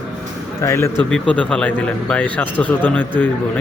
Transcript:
তাইলে তো বিপদে ফেলাই দিলেন ভাই, স্বাস্থ্য সচেতন হইতে হইব।